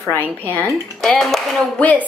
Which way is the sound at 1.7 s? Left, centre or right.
Left.